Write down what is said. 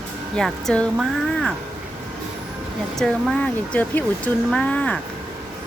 อยากเจอมาก อยากเจอมาก อยากเจอพี่อูจุนมาก